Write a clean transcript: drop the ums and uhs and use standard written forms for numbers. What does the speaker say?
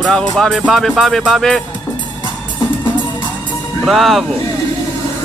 Μπράβο, πάμε, πάμε, πάμε, πάμε. Μπράβο.